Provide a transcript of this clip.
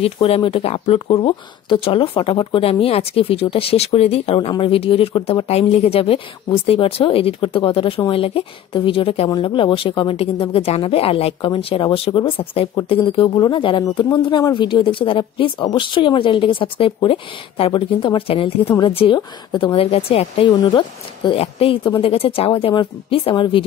Edit করে আমি ওটাকে আপলোড করব। তো চলো ফটাফট করে আমি আজকে ভিডিওটা শেষ করে দিই, কারণ আমার ভিডিও এডিট করতে আবার টাইম লেগে যাবে, বুঝতেই পারছো এডিট করতে কতটা সময় লাগে। তো ভিডিওটা কেমন লাগলো অবশ্যই কমেন্টে কিন্তু আমাকে জানাবে, আর like comment share অবশ্যই করবে, সাবস্ক্রাইব করতে কিন্তু কেউ ভুলো না। যারা নতুন বন্ধুরা আমার ভিডিও দেখছো তারা প্লিজ অবশ্যই আমার চ্যানেলটাকে সাবস্ক্রাইব করে তারপরে কিন্তু আমার চ্যানেল থেকে তোমরা যেও। তো তোমাদের কাছে একটাই অনুরোধ, তো একটাই তোমাদের কাছে চাওয়া যে আমার প্লিজ আমার ভিডিও।